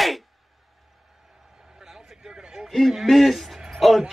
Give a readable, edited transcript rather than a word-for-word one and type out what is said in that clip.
He missed